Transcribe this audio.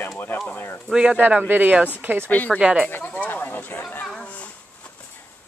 What happened there? We got that on video in case we forget it. Okay.